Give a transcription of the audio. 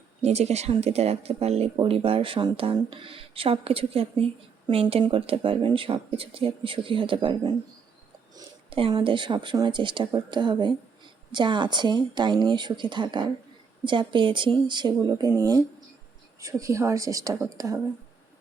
নিজেকে শান্তিতে রাখতে পারলে পরিবার, সন্তান সব কিছুকে আপনি মেনটেন করতে পারবেন, সব কিছুতেই আপনি সুখী হতে পারবেন। তাই আমাদের সবসময় চেষ্টা করতে হবে যা আছে তাই নিয়ে সুখে থাকার, যা পেয়েছি সেগুলোকে নিয়ে সুখী হওয়ার চেষ্টা করতে হবে।